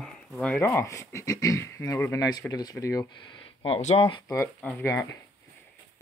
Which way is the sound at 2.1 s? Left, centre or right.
Left.